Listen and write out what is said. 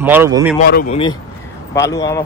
मरुभूमि मरुभूमि बालुवामा।